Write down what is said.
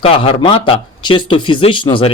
Гармата чисто фізично.